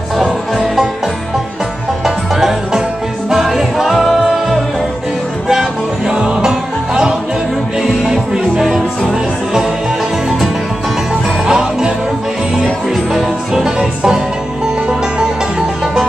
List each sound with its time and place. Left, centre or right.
2.0 s music: centre
11.4 s music: centre
13.1 s music: centre